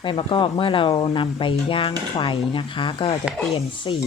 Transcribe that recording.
ใบมะกอกเมื่อเรานำไปย่างไฟนะคะ ก็จะเปลี่ยนสี